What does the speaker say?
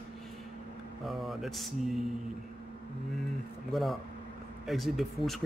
Let's see. I'm gonna exit the full screen.